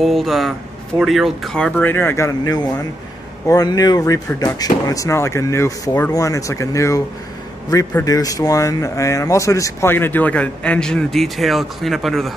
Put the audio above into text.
Old 40-year-old carburetor. I got a new one, or a new reproduction one. It's not like a new Ford one. It's like a new reproduced one. And I'm also just probably going to do like an engine detail cleanup under the